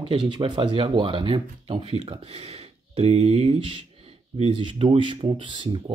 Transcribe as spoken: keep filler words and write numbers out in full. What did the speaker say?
O que a gente vai fazer agora, né? Então, fica três vezes dois ponto cinco.